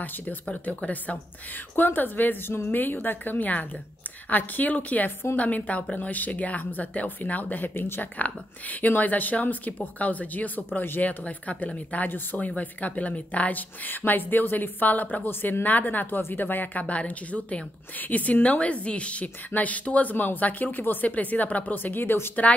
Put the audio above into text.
De Deus para o teu coração. Quantas vezes no meio da caminhada, aquilo que é fundamental para nós chegarmos até o final, de repente acaba. E nós achamos que por causa disso o projeto vai ficar pela metade, o sonho vai ficar pela metade, mas Deus, ele fala para você, nada na tua vida vai acabar antes do tempo. E se não existe nas tuas mãos aquilo que você precisa para prosseguir, Deus traz